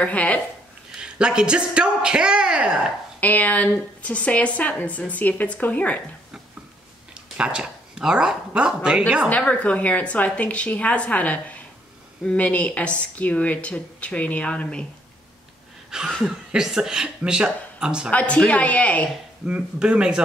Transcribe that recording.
Head. Like you just don't care. And to say a sentence and see if it's coherent. Gotcha. All right. Well, there you go. It's never coherent, so I think she has had a mini askew craniotomy. Michelle, I'm sorry. A TIA. Boo makes a